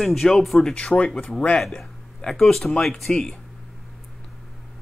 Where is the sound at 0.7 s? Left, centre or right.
Left.